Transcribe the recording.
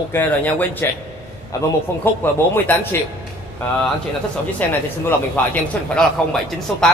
Ok rồi nha quý anh chị. Và một phân khúc 48 triệu. Anh chị nào thích sở hữu chiếc xe này thì xin vui lòng điện thoại cho em, số điện thoại đó là 07968.